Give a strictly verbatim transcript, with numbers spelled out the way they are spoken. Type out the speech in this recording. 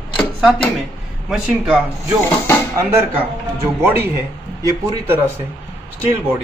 साथ ही में मशीन का जो अंदर का जो बॉडी है ये पूरी तरह से स्टील बॉडी।